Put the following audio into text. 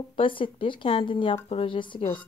Basit bir kendin yap projesi göstereceğim.